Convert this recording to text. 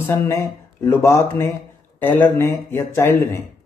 ने, लुबाक ने, टेलर ने या चाइल्ड ने?